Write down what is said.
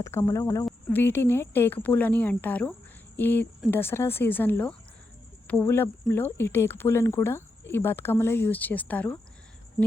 బతుకమ్మలో వీటినే టేకు పూలు అని అంటారు. ఈ దసరా సీజన్లో పువ్వులలో ఈ టేకు పూలను కూడా ఈ బతుకమ్మలో యూజ్ చేస్తారు.